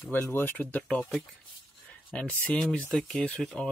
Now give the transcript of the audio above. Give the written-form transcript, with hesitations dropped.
Well versed with the topic. And same is the case with all.